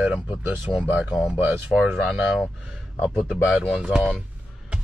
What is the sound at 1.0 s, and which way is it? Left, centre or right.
Speech, right.